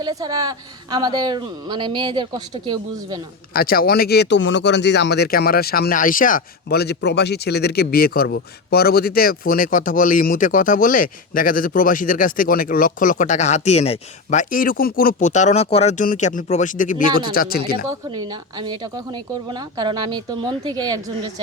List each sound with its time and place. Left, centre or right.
0.0 s a woman's voice: centre
3.5 s speech: left
17.8 s a woman's voice: centre